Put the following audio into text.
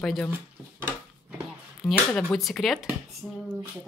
Пойдем? Нет. Нет, это будет секрет? Снимем еще.